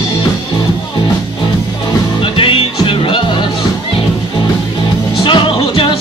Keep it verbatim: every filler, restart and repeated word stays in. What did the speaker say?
Dangerous. So just.